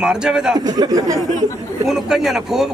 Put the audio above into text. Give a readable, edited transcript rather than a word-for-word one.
مر جاوے دا، اوہنوں کئیاں نال کھوب۔